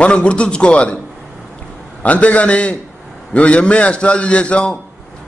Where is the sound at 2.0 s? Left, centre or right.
Left.